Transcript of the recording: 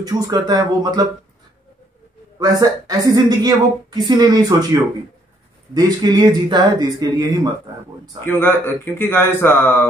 Choose करता है वो मतलब वैसे ऐसी जिंदगी है वो किसी ने नहीं सोची होगी। देश के लिए जीता है, देश के लिए ही मरता है वो इंसान। क्योंकि गाइस।